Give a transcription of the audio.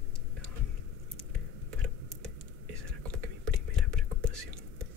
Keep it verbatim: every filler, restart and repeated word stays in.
Um, bueno, esa era como que mi primera preocupación.